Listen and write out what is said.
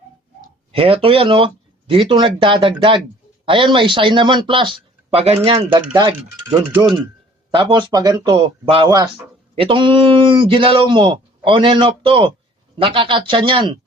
Heto yan, oh. Dito nagdadagdag. Ayan, may sign naman plus. Pag ganyan, dagdag. Doon, doon. Tapos pag ganito, bawas. Itong ginalaw mo, on and off to. Nakakatsa niyan.